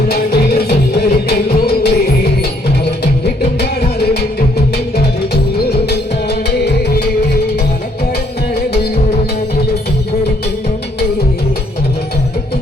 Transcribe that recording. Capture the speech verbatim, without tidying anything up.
നാട്ടിലെ സുന്ദരി പെണ്ണുണ്ടേ, അവൾ കണ്ടിട്ടും കാണാതെ മിണ്ടിട്ടും മിണ്ടാതെ പോയൊരു പെണ്ണാണേ. പാലക്കാടെന്നഴകുള്ളൊരു നാട്ടിലെ സുന്ദരി പെണ്ണുണ്ടേ, അവൾ കണ്ടിട്ടും.